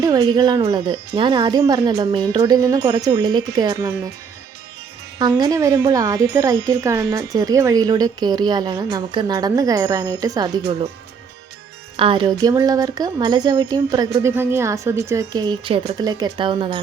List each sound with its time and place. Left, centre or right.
0.0 s a woman's voice: centre
5.4 s a woman's voice: centre
11.9 s a woman's voice: right